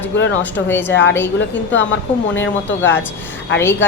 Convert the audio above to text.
গাছগুলো নষ্ট হয়ে যায়। আর এইগুলো কিন্তু আমার খুব মনের মতো গাছ। আর এই গাছ।